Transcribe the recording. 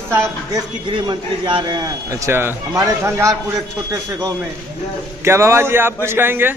साहब देश की गृह मंत्री जी आ रहे हैं। अच्छा, हमारे झंझारपुर एक छोटे से गांव में। क्या बाबा जी आप कुछ कहेंगे?